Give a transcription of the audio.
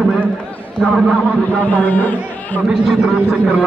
में कारनामा दिखा पाएंगे तो निश्चित रूप से।